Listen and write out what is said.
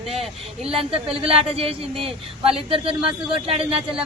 ఇల్లంతా పెలుగులాట చేసింది. వాళ్ళిద్దరితో మస్తు కొట్లాడింది నా చెల్లె.